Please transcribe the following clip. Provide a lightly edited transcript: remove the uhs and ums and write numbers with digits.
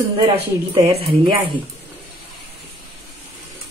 सुंदर अशी इडली तयार झालेली आहे.